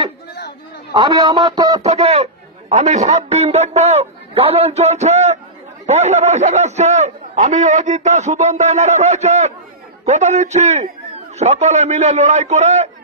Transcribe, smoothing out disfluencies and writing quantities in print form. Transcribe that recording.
আমি আমার তরফ থেকে আমি 7 দিন দেখবো গাজন চলছে, পয়লা বৈশাখ আসছে। আমি অজিত দা, সুদন দা এনারা রয়েছেন, কথা দিচ্ছি সকলে মিলে লড়াই করে।